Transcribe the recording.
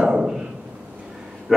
La